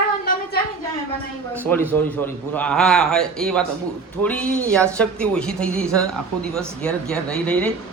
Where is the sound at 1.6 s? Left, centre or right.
Centre.